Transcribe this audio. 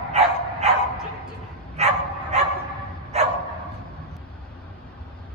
(no speech)